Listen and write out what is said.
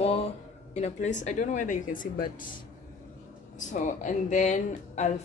In a place, I don't know whether you can see, but so, and then I'll